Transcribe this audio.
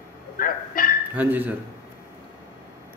हाँ जी सर।